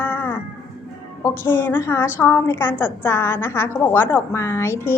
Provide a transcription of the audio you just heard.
โอเคนะคะ ชอบในการจัดจานนะคะ เขาบอกว่าดอกไม้ที่